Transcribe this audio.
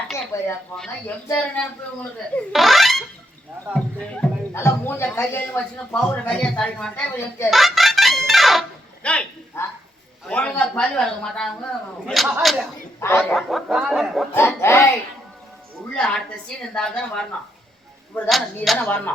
போயிருப்பாங்க எம்ஜிஆர் நினைப்பு உங்களுக்கு. நல்லா மூஞ்ச கையில வச்சுன்னு பவுடர் வெளியே தள்ளின்னு வந்துட்டேன் இவர் எம்ஜிஆர். டேய், ஆ? ஒழுங்கா பல்லு விளக்க மாட்டாங்க. யாரு? ஏய், உள்ள அடுத்த சீன் இருந்தா தானே வரணும். இவர் தானே, நீ தானே வரணும்.